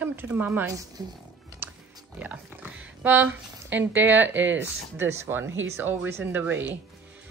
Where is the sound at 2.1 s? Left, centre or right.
Centre.